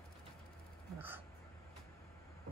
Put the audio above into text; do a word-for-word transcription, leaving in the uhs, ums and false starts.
Ugh.